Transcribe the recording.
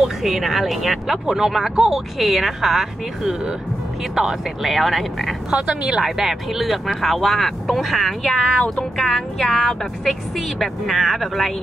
เคนะอะไรเงี้ยแล้วผลออกมาก็โอเคนะคะนี่คือที่ต่อเสร็จแล้วนะเห็นไหมเขาจะมีหลายแบบให้เลือกนะคะว่าตรงหางยาวตรงกลางยาวแบบเซ็กซี่แบบหนาแบบอะไร